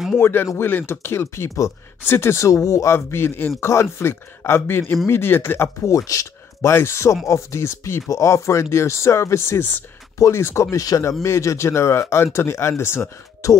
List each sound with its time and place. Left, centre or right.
0.2 s a man's voice: left
2.9 s a man's voice: left
5.9 s speech: left
6.7 s a man's voice: left